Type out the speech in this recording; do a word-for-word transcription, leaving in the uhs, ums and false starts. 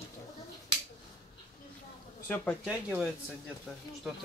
Все подтягивается где-то, что-то.